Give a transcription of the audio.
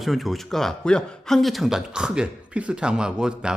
보시면 좋으실 것 같고요. 환기창도 아주 크게 픽스창하고 나와.